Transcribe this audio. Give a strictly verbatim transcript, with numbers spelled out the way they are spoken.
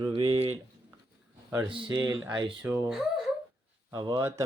ધ્રુવીલ, હર્ષિલ, આઈશો, હવે.